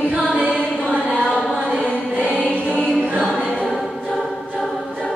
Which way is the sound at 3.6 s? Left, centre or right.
Centre.